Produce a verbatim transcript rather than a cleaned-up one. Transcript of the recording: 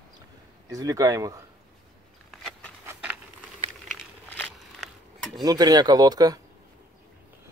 Извлекаем их. Внутренняя колодка.